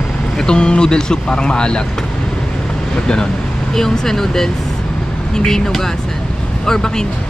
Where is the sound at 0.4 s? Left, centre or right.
Left.